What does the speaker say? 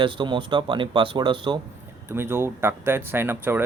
असतो most of आणि password असतो तुम्ही जो टाकतायत साईनअपच्या वेळेस.